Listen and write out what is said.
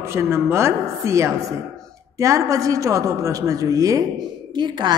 Option number C આવશે. ત્યાર પછી ચોથો પ્રશ્ન જોઈએ કે.